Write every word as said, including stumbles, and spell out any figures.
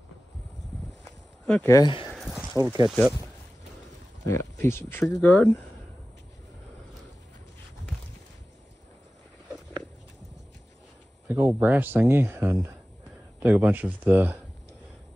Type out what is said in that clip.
Okay, a little catch up. I got a piece of trigger guard. Big old brass thingy, and dug a bunch of the